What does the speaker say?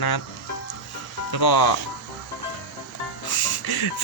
นะครับ แล้วก็